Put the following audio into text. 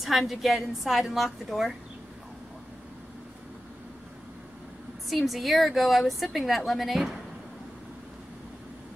Time to get inside and lock the door. Seems a year ago I was sipping that lemonade.